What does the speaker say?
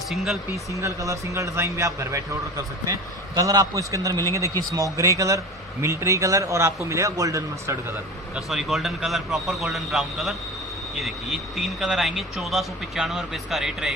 Single piece, single colour, single design भी आप घर बैठे ऑर्डर कर सकते हैं। कलर आपको इसके अंदर मिलेंगे, देखिए smoke grey colour, military colour और आपको मिलेगा golden mustard colour, sorry golden colour, proper golden brown colour. ये देखिए, ये तीन कलर आएंगे। 1495 रुपये इसका रेट रहेगा।